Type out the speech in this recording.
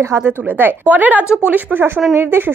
হাতে তুলে দেয়। পরে রাজ্য পুলিশ প্রশাসনের নির্দেশে।